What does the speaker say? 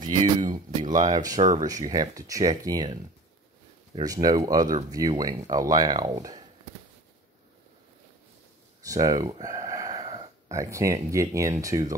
View the live service, you have to check in. There's no other viewing allowed. So I can't get into the